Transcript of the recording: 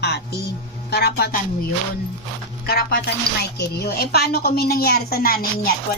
Makati. Karapatan mo yun. Karapatan ni Michael yun. Eh, paano kung may nangyari sa nanay niya at